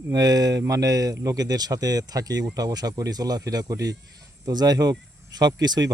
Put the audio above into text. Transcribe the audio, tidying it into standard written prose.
মানে লোকেদের সাথে থাকি, উঠা বসা করি, চলাফেরা করি। তো যাই হোক, সব কিছুই।